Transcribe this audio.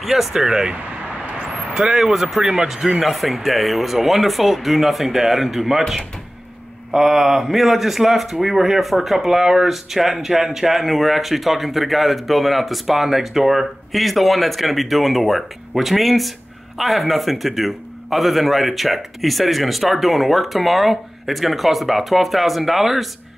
Yesterday. Today was a pretty much do nothing day. It was a wonderful do nothing day. I didn't do much. Mila just left. We were here for a couple hours chatting, chatting, chatting. We were actually talking to the guy that's building out the spa next door. He's the one that's going to be doing the work, which means I have nothing to do other than write a check. He said he's going to start doing the work tomorrow. It's going to cost about $12,000.